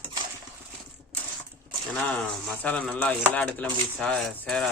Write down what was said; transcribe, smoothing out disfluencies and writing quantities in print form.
ஏன்னா மசாலா நல்லா எல்லா இடத்துலையும் போய் சேர.